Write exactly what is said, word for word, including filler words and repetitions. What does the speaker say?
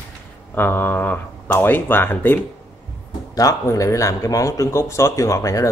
uh, tỏi và hành tím. Đó, nguyên liệu để làm cái món trứng cút sốt chua ngọt này nó đơn.